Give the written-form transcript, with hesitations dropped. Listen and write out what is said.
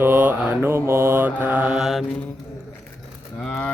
Anumodāmi.